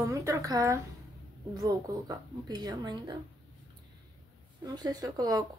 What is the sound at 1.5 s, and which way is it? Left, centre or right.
Speech, centre.